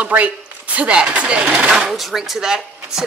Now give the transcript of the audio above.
Celebrate to that today. I will drink to that.